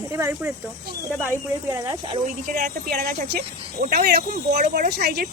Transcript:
এটা বারুইপুরের তো, এটা বারুইপুরের পেয়ারা গাছ। আর ওই দিকের একটা পেয়ারা গাছ আছে, ওটাও এরকম বড় বড় সাইজের।